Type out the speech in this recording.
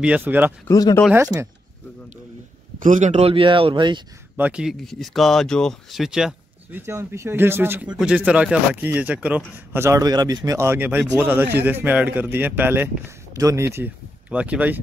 ABS वगैरह, cruise control है इसमें, क्रूज़ कंट्रोल भी है। और भाई बाकी इसका जो स्विच है, गिल स्विच कुछ इस तरह का। बाकी ये चेक करो, हज़ार्ड वगैरह भी इसमें आ गए भाई, बहुत ज़्यादा चीज़ें इसमें ऐड कर दी हैं पहले जो नहीं थी। बाकी भाई।